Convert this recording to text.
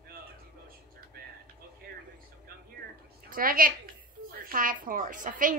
No, demotions are bad. Okay, everybody, so come here. So I get 5 horse. I think.